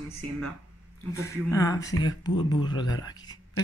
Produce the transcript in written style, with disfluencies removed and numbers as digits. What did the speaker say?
Mi sembra. Un po' più. Ah, sì, è burro d'arachidi.